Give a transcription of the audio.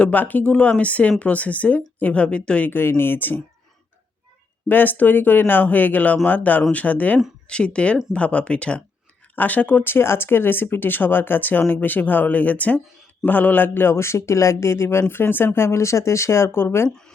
তো বাকিগুলো আমি সেম প্রসেসে এভাবে তৈরি করে নিয়েছি। ব্যাস, তৈরি করে নেওয়া হয়ে গেল আমার দারুণ স্বাদের শীতের ভাপা পিঠা। আশা করছি আজকের রেসিপিটি সবার কাছে অনেক বেশি ভালো লেগেছে। ভালো লাগলে অবশ্যই একটি লাইক দিয়ে দিবেন, ফ্রেন্ডস অ্যান্ড ফ্যামিলির সাথে শেয়ার করবেন।